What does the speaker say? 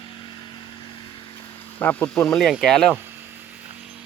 มาปุนๆ มาเลี้ยงแกะเร็ว